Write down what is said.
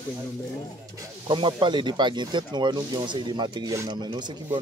Kòm w ap pale de pa gen tèt, nou wè nou gen yon seri de materyèl nan men nou, se ki bò.